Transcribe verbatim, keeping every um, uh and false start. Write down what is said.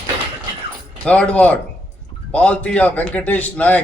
Third ward Paltiya Venkatesh Naik.